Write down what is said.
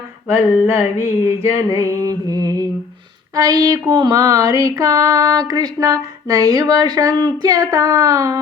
वल्लवीजनैः। अयि कुमारिका कृष्ण नैव शङ्क्यता।